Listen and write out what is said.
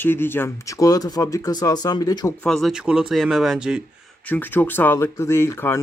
Şey diyeceğim. Çikolata fabrikası alsam bile çok fazla çikolata yeme bence. Çünkü çok sağlıklı değil. Karnı.